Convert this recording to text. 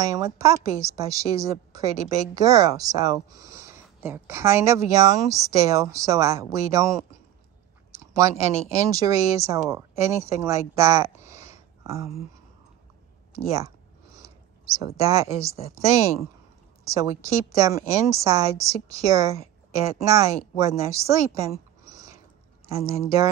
Playing with puppies, but she's a pretty big girl, so they're kind of young still, so we don't want any injuries or anything like that. Yeah, so that is the thing. So we keep them inside secure at night when they're sleeping, and then during